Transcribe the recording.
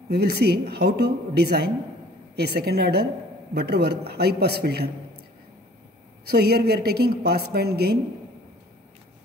We will see how to design a second order Butterworth high pass filter. So here we are taking passband gain.